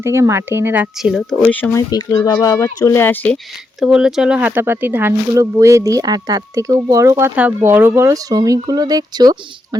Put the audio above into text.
থেকে মাঠে এনে রাখছিল। তো ওই সময় পিকলুর বাবা আবার চলে আসে, তো বললো চলো হাতাপাতি ধানগুলো বয়ে দিই। আর তার থেকেও বড় কথা, বড় বড় শ্রমিকগুলো দেখছো, মানে।